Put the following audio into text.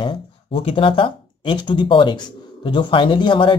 वो कितना था, x to the power x। तो जो फाइनली हमारा।